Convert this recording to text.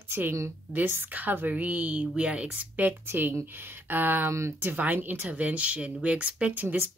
This covery, we are expecting divine intervention. We're expecting this.